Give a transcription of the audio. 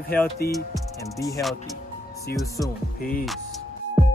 Healthy and be healthy. See you soon. Peace.